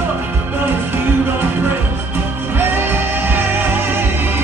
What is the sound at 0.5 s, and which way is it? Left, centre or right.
Music, right.